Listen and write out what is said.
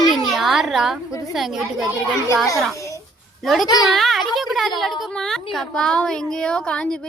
நீ யாரா புதுசா எங்க வீட்டுக்கு வந்திருக்கேன்னு பாக்குறான். லொடுக்குமா, அடிக்க கூடாது லொடுக்குமா. பாவம் எங்கேயோ காஞ்சு போய்.